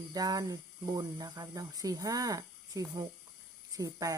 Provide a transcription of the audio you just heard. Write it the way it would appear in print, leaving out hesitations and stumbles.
ด้านบนนะคะพี่น้อง45 46 48